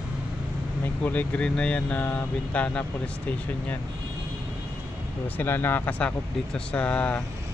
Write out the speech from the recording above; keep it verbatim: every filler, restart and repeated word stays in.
May kulay green na yan na bintana, police station yan. So sila nakakasakop dito sa.